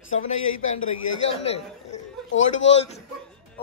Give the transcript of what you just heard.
सबने यही पहन रही है क्या हमने? Odd balls.